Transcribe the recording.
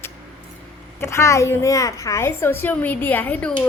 ก็ถ่ายอยู่เนี่ย ถ่ายโซเชียลมีเดียให้ดู